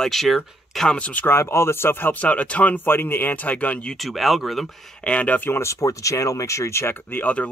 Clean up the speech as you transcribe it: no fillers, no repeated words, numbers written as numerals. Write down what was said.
Like, share, comment, subscribe. All that stuff helps out a ton fighting the anti-gun YouTube algorithm. And if you want to support the channel, make sure you check the other